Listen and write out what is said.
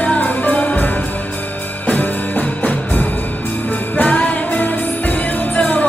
Pride is still the